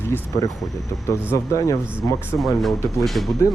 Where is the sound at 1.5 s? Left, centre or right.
Left.